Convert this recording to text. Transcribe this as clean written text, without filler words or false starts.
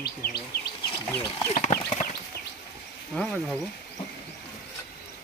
हाँ, बाबू।